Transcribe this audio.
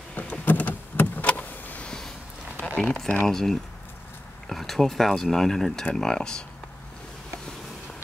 12,910 miles.